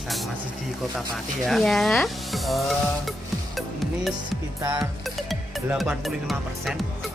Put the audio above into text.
Masih di Kota Pati ya. Iya. Ini sekitar 85%